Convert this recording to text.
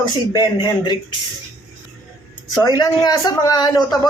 Si Ben Hendricks. So ilan nga sa mga notable